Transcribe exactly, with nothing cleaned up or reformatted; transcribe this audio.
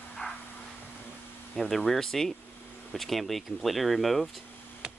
You have the rear seat, which can be completely removed.